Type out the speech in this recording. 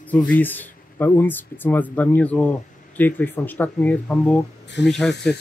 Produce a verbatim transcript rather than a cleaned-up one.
So wie es bei uns beziehungsweise bei mir so täglich vonstatten geht, Hamburg. Für mich heißt jetzt